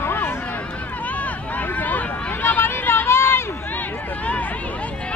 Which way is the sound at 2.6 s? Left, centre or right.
Left.